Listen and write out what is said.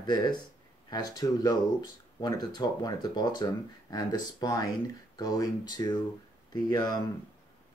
This has two lobes, one at the top, one at the bottom, and the spine going to the